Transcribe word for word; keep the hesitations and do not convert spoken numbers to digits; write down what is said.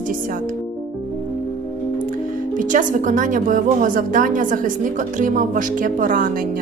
Під час виконання бойового завдання захисник отримав важке поранення.